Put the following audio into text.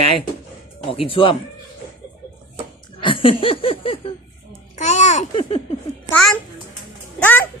ไงออกกินส้วม ใครอ่ะ กัน กัน.